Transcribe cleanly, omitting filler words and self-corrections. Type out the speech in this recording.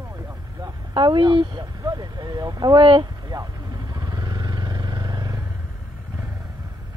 Ah oui. Ah ouais.